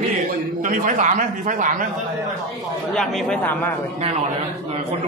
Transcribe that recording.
นี่จะมีไฟสามไหมมีไฟสามไหม อยากมีไฟสามมากเลย แน่นอนเลยนะคนดู